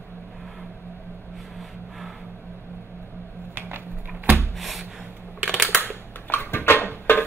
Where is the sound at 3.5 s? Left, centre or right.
Right.